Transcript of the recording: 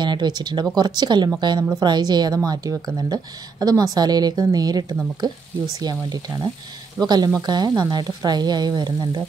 ചെയ്യാനായിട്ട് വെച്ചിട്ടുണ്ട്. അപ്പോൾ കുറച്ച് കല്ലുമ്മക്കായ നമ്മൾ ഫ്രൈ ചെയ്യാതെ മാറ്റി വെക്കുന്നുണ്ട്. അത് മസാലയിലേക്ക് നേരിട്ട് നമുക്ക് യൂസ് ചെയ്യാൻ വേണ്ടിയിട്ടാണ്. അപ്പോൾ കല്ലുമ്മക്കായ നന്നായിട്ട് ഫ്രൈ ആയി വരുന്നുണ്ട്.